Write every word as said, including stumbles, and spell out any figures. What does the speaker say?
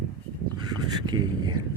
Жучки є.